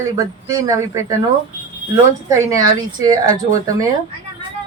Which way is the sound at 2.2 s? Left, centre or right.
Centre.